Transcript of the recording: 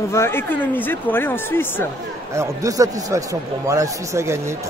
On va économiser pour aller en Suisse. Alors, deux satisfactions pour moi. La Suisse a gagné.